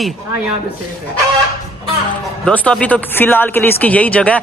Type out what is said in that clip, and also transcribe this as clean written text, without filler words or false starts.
हाँ, यहाँ पे सेफ है। दोस्तों अभी तो फिलहाल के लिए इसकी यही जगह है।